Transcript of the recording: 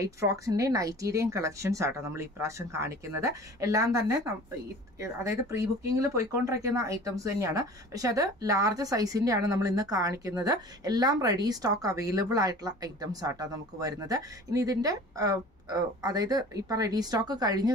Night ഫ്രോക്സിന്റെയും നൈറ്റിയുടെയും collections ആട്ടോ നമ്മൾ ഈ പ്രാവശ്യം കാണിക്കുന്നത്. എല്ലാം തന്നെ അതായത് പ്രീ ബുക്കിങ്ങിൽ പോയിക്കൊണ്ടിരിക്കുന്ന ഐറ്റംസ് തന്നെയാണ്. പക്ഷെ അത് ലാർജ് സൈസിന്റെയാണ് നമ്മൾ ഇന്ന് കാണിക്കുന്നത്. എല്ലാം ready stock available ആയിട്ടുള്ള ഐറ്റംസ് ആട്ടോ നമുക്ക് വരുന്നത്. ഇനി ഇതിന്റെ അതായത് ഇപ്പം റെഡി സ്റ്റോക്ക് കഴിഞ്ഞ്.